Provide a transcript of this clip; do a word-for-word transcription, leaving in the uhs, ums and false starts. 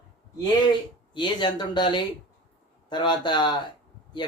ఏ age ఎంత ఉండాలి, తర్వాత.